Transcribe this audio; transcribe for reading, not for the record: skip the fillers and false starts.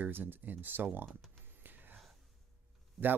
And so on. That